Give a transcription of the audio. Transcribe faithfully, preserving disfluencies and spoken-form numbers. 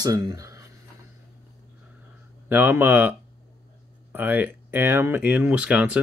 Now I'm uh, I am in Wisconsin.